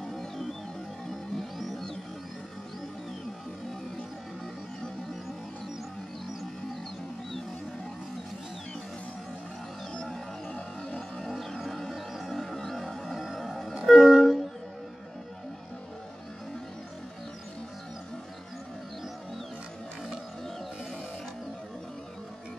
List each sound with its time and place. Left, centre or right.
0.0 s music: centre
10.0 s music: centre
11.2 s a sound: centre
13.8 s train: centre